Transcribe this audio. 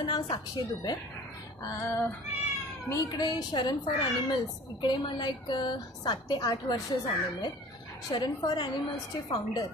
नाव साक्षी दुबे. मी इकडे शरण for animals इकडे मला एक 7 ते 8 वर्ष झालेले आहेत. शरण फॉर ॲनिमल्सचे फाउंडर.